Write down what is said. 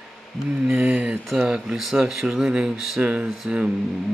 Так, в лісах чорнилі все.